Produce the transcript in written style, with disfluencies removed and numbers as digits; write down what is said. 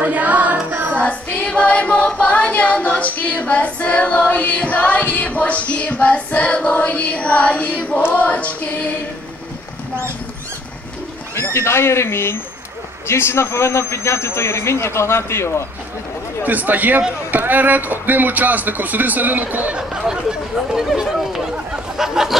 Заспіваймо, паняночки, веселої гаївочки, веселої гаївочки. Він кидає ремінь. Дівчина повинна підняти той ремінь і догнати його. Ти стає перед одним учасником, сюди в середину кола.